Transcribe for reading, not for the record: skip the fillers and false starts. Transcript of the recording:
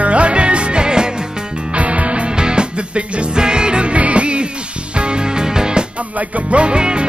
Understand the things you say to me. I'm like a broken